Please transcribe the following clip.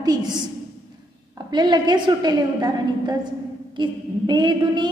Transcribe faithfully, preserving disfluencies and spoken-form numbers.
तीस. आपल्याला लगेच सुटेल हे उदाहरण इथंच की बे दुनी.